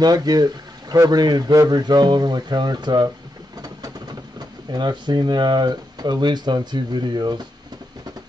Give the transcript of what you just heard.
Not get carbonated beverage all over my countertop. And I've seen that at least on 2 videos.